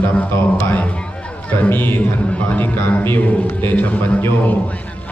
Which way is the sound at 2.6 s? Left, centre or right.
Left.